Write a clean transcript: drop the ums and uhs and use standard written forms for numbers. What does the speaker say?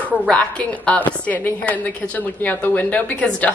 Cracking up standing here in the kitchen looking out the window because